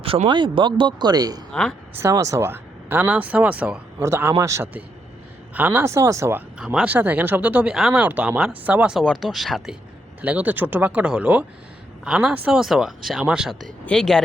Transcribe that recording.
সময় বক বক করে। সাওয়া সাওয়া, আনা সাওয়া সাওয়া অর্থ আমার সাথে। আনা সাওয়া সাওয়া আমার সাথে, এখানে শব্দ হবে আনা অর্থ আমার, সাওয়া সাওয়া অর্থ সাথে। তাহলে এখন ছোট্ট বাক্যটা হলো আনা সাওয়া সাওয়া, সে আমার সাথে। এই গাড়ি।